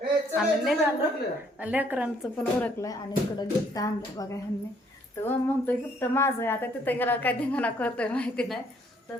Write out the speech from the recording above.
आम्ही निघालो, लेकरांचं पण उरकलंय आणि इकडं गिफ्ट आणलं बघा ह्यांनी. तर म्हणतो गिफ्ट माझं आहे. आता तिथं गेला काय धिंगाणा करतोय माहिती नाही. तर.